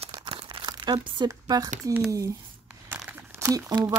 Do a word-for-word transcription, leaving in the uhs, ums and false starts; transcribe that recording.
Hop, c'est parti. Qui on va